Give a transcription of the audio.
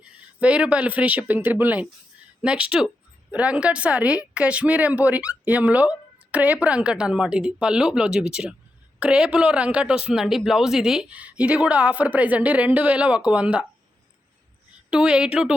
1000 రూపాయలు, free shipping, 999. Next రంకట్ sorry, Kashmir ఎంపోరియంలో crepe రంకట్ అనమాట ఇది. పళ్ళు, బ్లౌజ్ చూపించరా. క్రేపులో రంకట్ వస్తుందండి. బ్లౌజ్ ఇది. ఇది కూడా ఆఫర్ ప్రైస్ అండి, 2100. 2 ఎయిట్లు 2.